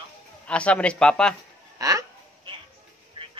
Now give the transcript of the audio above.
Asa man is Papa? Ha?